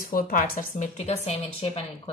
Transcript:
Four parts are symmetrical, same in shape and equal.